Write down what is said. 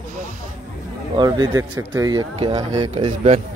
और भी देख सकते हो ये क्या है इस बैट।